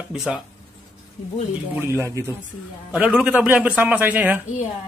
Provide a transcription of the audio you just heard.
Bisa dibully lah gitu. Padahal dulu kita beli hampir sama size-nya ya. Iya.